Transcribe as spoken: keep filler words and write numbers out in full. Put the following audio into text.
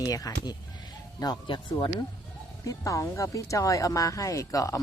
นี่ค่ะนี่ ดอกจากสวน พี่ต๋องกับพี่จอยเอามาให้ก็เอา